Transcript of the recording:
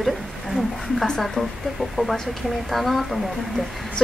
傘取ってここ場所決めたなと思って。